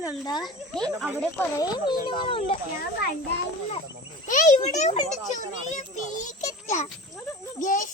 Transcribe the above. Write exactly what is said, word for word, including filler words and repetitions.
ദേ, അവിടെ കൊറേ മീനുകളുണ്ട്. ഞാൻ കണ്ടായിരുന്നു. ദേ, ഇവിടെ ഉണ്ട് ചെറിയ പീക്കറ്റ.